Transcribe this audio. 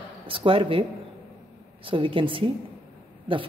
Square wave. So we can see the